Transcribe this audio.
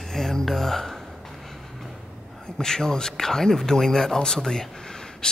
And I think Michelle is kind of doing that. Also, the